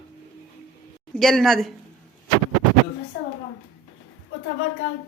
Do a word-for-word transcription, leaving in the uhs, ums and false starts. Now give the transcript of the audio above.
Gelin hadi. Mesela babam. O tabak.